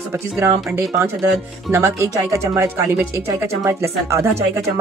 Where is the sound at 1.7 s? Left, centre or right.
Right.